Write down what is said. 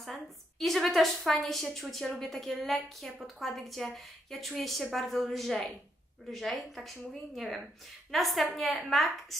Sense. I żeby też fajnie się czuć, ja lubię takie lekkie podkłady, gdzie ja czuję się bardzo lżej. Lżej? Tak się mówi? Nie wiem. Następnie MAC.